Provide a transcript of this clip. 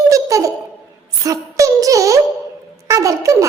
சிந்தித்தது. சட்டென்று அதற்கு